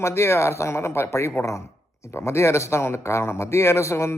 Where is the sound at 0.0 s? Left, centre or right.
Left.